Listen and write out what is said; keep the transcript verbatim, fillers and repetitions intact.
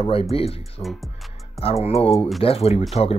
Right busy. So I don't know if that's what he was talking